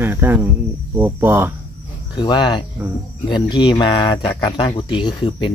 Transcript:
ทางโอปอ คือว่าเงินที่มาจากการสร้างกุฏิก็คือเป็น